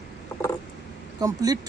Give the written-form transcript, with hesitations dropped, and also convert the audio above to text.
Complete.